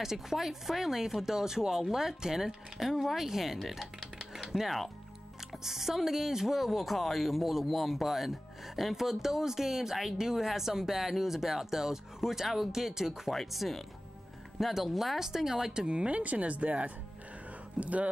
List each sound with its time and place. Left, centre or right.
0.0 s speech: centre
4.3 s a sound: centre
4.6 s speech: centre
13.3 s speech: centre; by 16.2 s right
16.2 s speech: right